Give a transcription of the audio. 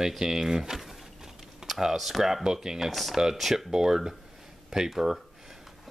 Making scrapbooking. It's chipboard paper.